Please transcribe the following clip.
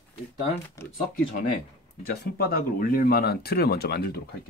일단 썩기 전에 이제 손바닥을 올릴 만한 틀을 먼저 만들도록 할게요.